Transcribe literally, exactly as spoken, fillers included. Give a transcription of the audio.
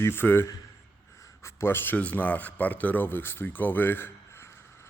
Klify w płaszczyznach parterowych, stójkowych.